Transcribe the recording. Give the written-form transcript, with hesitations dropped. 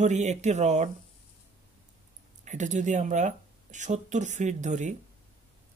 ধরি একটি রড, এটা যদি আমরা 70 ফিট ধরি।